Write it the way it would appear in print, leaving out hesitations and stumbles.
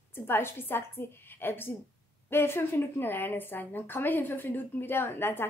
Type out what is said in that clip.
Zum Beispiel sagt sie, sie will 5 Minuten alleine sein. Dann komme ich in 5 Minuten wieder und dann sagt